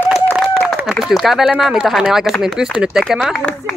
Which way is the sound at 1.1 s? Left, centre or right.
Centre.